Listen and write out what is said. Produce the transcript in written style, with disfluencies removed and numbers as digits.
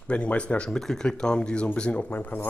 Werden die meisten ja schon mitgekriegt haben, die so ein bisschen auf meinem Kanal